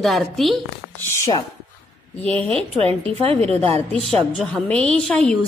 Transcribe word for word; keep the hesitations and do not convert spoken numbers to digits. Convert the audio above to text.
विरुद्धार्थी शब्द। ये है ट्वेंटी फाइव विरुद्धार्थी शब्द जो हमेशा यूज।